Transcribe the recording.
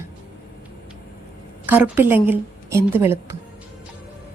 കറുപ്പില്ലെങ്കിൽ എന്ത് വെളുപ്പ്?